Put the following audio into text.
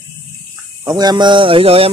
Không em ấy rồi em.